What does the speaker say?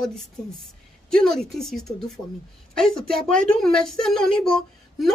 All these things. Do you know the things you used to do for me? I used to tell her, but I don't mind. She said, no, Nibo, no.